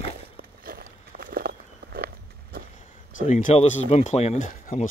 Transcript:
So you can tell this has been planted. I'm going to